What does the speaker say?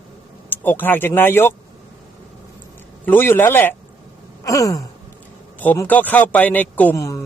อกหักจากนายก รู้อยู่แล้วแหละ ผมก็เข้าไปในกลุ่ม